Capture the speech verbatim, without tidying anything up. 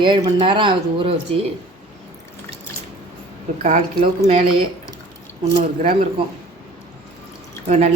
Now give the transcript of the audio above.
ஏழு மணி நேரம் ஆகுது ஊற வச்சு. ஒரு கால் கிலோவுக்கு மேலேயே முந்நூறு கிராம் இருக்கும். நல்லா.